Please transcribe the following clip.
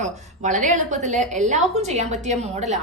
വളരെ എളുപ്പത്തിൽ എല്ലാവർക്കും ചെയ്യാൻ പറ്റിയ മോഡലാണ്.